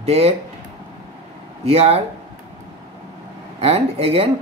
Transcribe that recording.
Date, year and again.